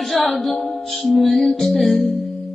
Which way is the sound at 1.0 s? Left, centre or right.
Centre.